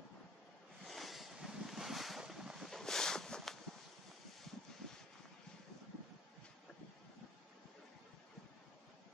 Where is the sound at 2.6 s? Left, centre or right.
Centre.